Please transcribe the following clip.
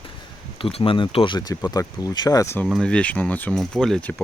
Тут в мене теж, типу, так виходить, у мене вічно на цьому полі, типу,